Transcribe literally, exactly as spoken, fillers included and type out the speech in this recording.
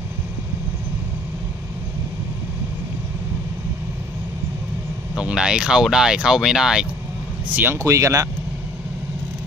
ตรงไหนเข้าได้เข้าไม่ได้ เสียงคุยกันแล้ว